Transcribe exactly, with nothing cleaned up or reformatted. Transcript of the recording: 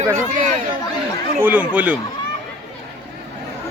Pulum Pulum.